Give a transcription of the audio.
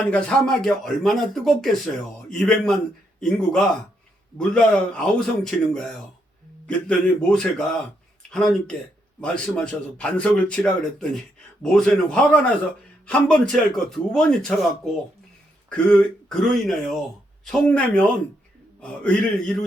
그러니까 사막이 얼마나 뜨겁겠어요. 200만 인구가 물다 아우성 치는 거예요. 그랬더니 모세가 하나님께 말씀하셔서 반석을 치라 그랬더니 모세는 화가 나서 한 번 치할 거 두 번이 쳐갖고 그로 인하여 성내면 의를 이루.